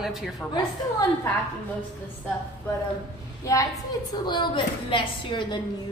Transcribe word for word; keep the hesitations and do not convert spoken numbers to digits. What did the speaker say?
Lived here for a month. We're still unpacking most of the stuff, but um, yeah, I'd say it's a little bit messier than usual.